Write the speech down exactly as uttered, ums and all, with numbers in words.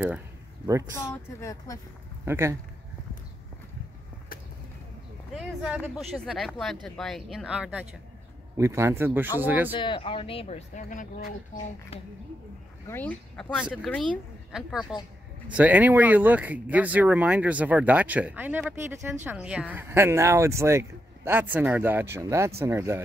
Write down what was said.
Here, bricks. Go to the cliff. Okay. These are the bushes that I planted by in our dacha. We planted bushes, I guess? Along the, our neighbors. They're gonna grow tall. Yeah. Green. I planted green and purple. So anywhere you look gives you reminders of our dacha. I never paid attention, yeah. And now it's like, that's in our dacha, and that's in our dacha.